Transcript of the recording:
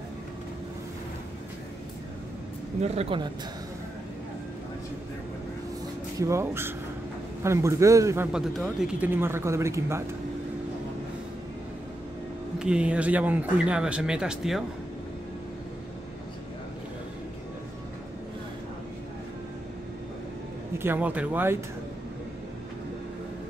Un raconet. Aquí veus, fan hamburgueses i fan pot de tot, i aquí tenim el racó de Breaking Bad. Aquí és allà on cuinava la metas, tio. I aquí hi ha Walter White.